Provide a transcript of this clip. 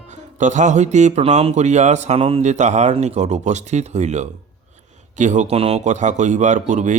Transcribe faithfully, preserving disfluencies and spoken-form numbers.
তথা হইতে প্রণাম করিয়া সানন্দে তাহার নিকট উপস্থিত হইল। কেহ কোনো কথা কহিবার পূর্বে।